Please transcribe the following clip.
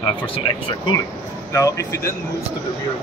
for some extra cooling. Now, if you then move to the rear